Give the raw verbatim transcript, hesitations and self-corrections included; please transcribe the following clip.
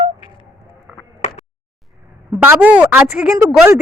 বাবু, আজকে কিন্তু গোল।